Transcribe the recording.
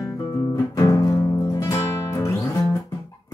(no speech)